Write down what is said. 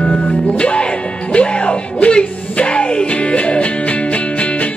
When will we see?